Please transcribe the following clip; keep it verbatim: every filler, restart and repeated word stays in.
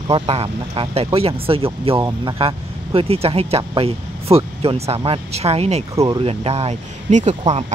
ก็ตามนะคะ แต่ก็ยังสยบยอมนะคะ เพื่อที่จะให้จับไปฝึกจนสามารถใช้ในครัวเรือนได้ นี่คือความ